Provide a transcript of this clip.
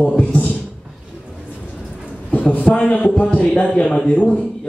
Wapitia tukafanya kupata idadi ya majeruhi.